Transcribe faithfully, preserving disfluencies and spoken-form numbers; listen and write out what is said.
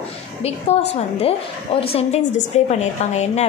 Big pass வந்து ஒரு sentence display பண்ணியிருப்பாங்க. என்ன?